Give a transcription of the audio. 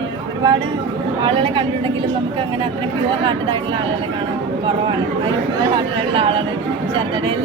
ഒരുപാട് ആളുകളെ കണ്ടിട്ടുണ്ടെങ്കിലും നമുക്ക് അങ്ങനെ അത്രയും പ്യുവർ ഹാർട്ടഡ് ആയിട്ടുള്ള ആളുകളെ കാണാൻ കുറവാണ്. ആ ഒരു പ്യുവർ ഹാർട്ടഡ് ആയിട്ടുള്ള ആളാണ് ശരത്തേട്ടൻ.